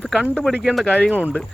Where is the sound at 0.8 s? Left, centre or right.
Centre.